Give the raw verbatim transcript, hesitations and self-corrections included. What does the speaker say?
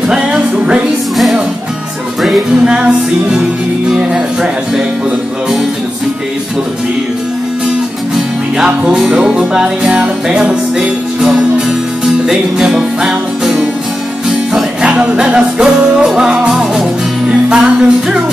Plans to raise some hell, celebrating our senior year. Had a trash bag full of clothes and a suitcase full of beer. We got pulled over by the Alabama State Patrol, but they never found the booze, so they had to let us go on. If I could do